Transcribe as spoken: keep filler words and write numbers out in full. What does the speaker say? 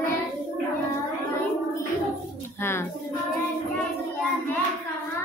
हाँ।